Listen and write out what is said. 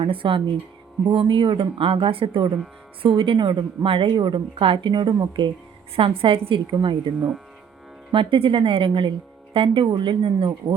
സ്വാമി ഭൂമിയോടും ആകാശത്തോടും സൂര്യനോടും മഴയോടും കാറ്റിനോടുമൊക്കെ സംസാരിച്ചിരിക്കുമായിരുന്നു. മറ്റു ചില നേരങ്ങളിൽ തന്റെ ഉള്ളിൽ നിന്നു.